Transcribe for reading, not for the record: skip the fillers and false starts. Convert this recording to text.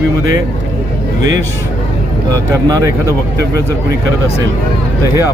मध्ये द्वेष करणारं एखादं वक्तव्य जर कोणी करत असेल तर हे.